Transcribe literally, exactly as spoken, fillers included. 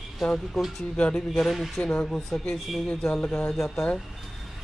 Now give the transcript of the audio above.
ताकि कोई चीज़, गाड़ी वगैरह नीचे ना घुस सके, इसलिए ये जाल लगाया जाता है।